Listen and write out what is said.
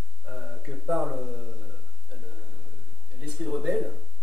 Que parle l'esprit rebelle.